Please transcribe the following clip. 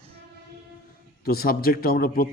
তো সাবজেক্ট আমরা।